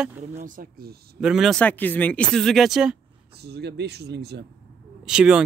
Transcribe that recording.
1 million 800. 1 million 800 ming. Isuzugachi? Isuzuga 500 ming so'm. Shibyon.